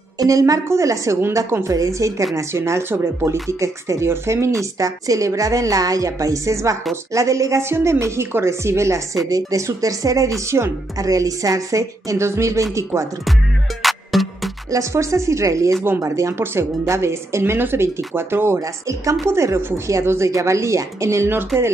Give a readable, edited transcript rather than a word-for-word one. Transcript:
En el marco de la segunda Conferencia Internacional sobre Política Exterior Feminista, celebrada en La Haya, Países Bajos, la Delegación de México recibe la sede de su tercera edición, a realizarse en 2024. Las fuerzas israelíes bombardean por segunda vez en menos de 24 horas el campo de refugiados de Yabalía, en el norte de